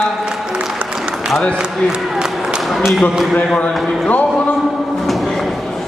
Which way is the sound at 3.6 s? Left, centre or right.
Left.